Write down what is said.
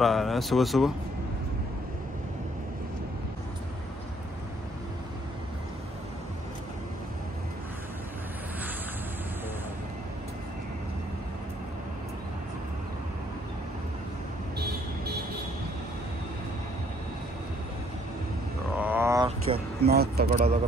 आ रहा है सुबह सुबह। यार कितना तगड़ा लग।